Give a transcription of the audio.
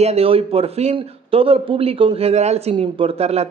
Día de hoy, por fin, todo el público en general, sin importar la